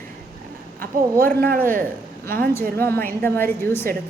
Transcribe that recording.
அப்போ ஒரு நாள் மகன் சொல்லுவான், அம்மா இந்த மாதிரி ஜூஸ் எடுக்க.